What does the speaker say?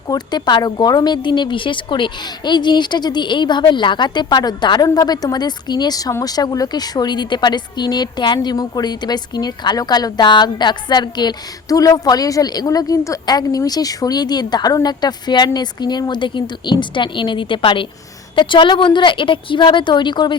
করতে পারো গরমের দিনে বিশেষ করে এই জিনিসটা যদি এইভাবে লাগাতে পারো, দারুণভাবে তোমাদের স্কিনের সমস্যাগুলোকে সরিয়ে দিতে পারে, স্কিনের ট্যান রিমুভ করে দিতে পারে, স্কিনের কালো কালো দাগ, ডার্ক সার্কেল, ধুলো, পলিউশন এগুলো কিন্তু এক নিমিষে সরিয়ে দিয়ে দারুণ একটা ফেয়ারনেস স্কিনের মধ্যে কিন্তু ইনস্ট্যান্ট এনে দিতে পারে। তা চলো বন্ধুরা, এটা কিভাবে তৈরি করবে।